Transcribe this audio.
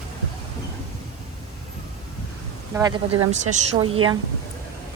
Давайте подивимося, що є.